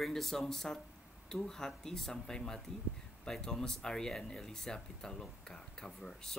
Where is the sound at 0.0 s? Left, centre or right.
Centre.